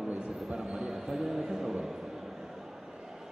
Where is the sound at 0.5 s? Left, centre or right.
Centre.